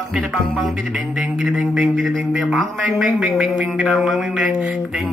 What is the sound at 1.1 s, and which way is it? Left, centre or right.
Speech, centre.